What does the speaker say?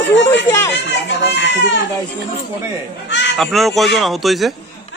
আপনারা কয়জন আহত হয়েছে?